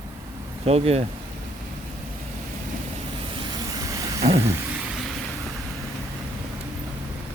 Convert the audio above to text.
저게.